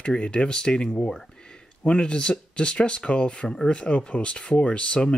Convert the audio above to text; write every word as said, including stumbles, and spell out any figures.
After a devastating war. When a dis- distress call from Earth Outpost four is summoned